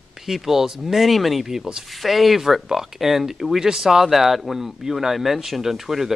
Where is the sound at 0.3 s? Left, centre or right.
Centre.